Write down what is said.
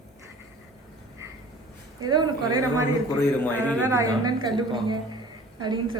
ஏதோ ஒன்று குறையிற மாதிரி இருக்கு. குறையிற மாதிரி. அதான் நான் என்னன்னு கண்டுபிடிங்க அப்படின்னு.